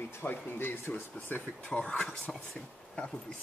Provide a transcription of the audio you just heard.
Tightening these to a specific torque or something. That would be